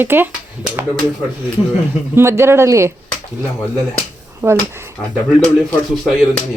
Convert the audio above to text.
ಯಾಕೆ? WWF ಆಡ್ಸಿದ್ರು. ಮಧ್ಯ ರೋಡಲ್ಲಿ? ಇಲ್ಲ, ಹೊಲ್ದಲ್ಲೇ. ಒಂದು ಆ WWF ಆಡ್ ಸುಸ್ತಾಗಿರೋದು ನಾನು.